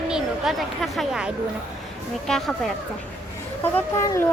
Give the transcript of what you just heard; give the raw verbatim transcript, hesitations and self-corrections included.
นี่หนูก็จะแค่ขยายดูนะ ไม่กล้าเข้าไปหรอกจ้ะ เขาก็กั้นรั้ว